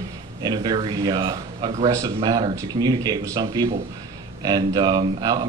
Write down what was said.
In a very aggressive manner to communicate with some people. And I'm